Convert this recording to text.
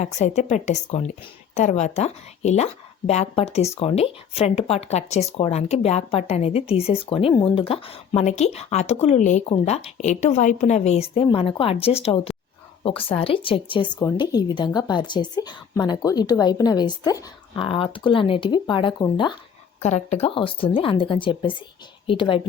Tux అయితే పెట్టేసుకోండి. తర్వాత ఇలా బ్యాక్ పార్ట్ తీసుకోండి. Front part cut చేసుకోవడానికి బ్యాక్ పార్ట్ అనేది తీసేసుకొని ముందుగా మనకి అతుకులు లేకుండా ఎటువైపున వేస్తే మనకు అడ్జస్ట్ అవుతుంది ఒకసారి చెక్ చేసుకోండి. ఈ విధంగా పరిచేసి మనకు ఇటువైపున వేస్తే ఆ అతుకులు అనేటివి పడకుండా కరెక్ట్గా వస్తుంది. అందుకని చెప్పేసి ఇటువైపు.